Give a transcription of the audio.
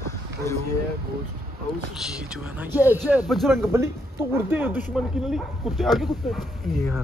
और ये है घोस्ट हाउस। ये जो है ना, जय जय बजरंग बली, तोड़ दे दुश्मन की नली। कुत्ते आगे कुत्ते। ये।